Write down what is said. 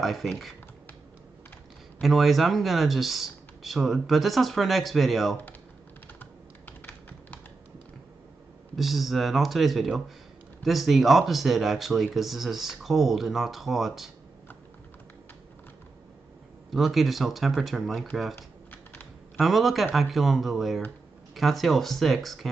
I think. Anyways, I'm gonna just show, but that's not for next video. This is not today's video. This is the opposite, actually, because this is cold and not hot. Lucky there's no temperature in Minecraft. I'm gonna look at Aculon a little later. Can't say of 6.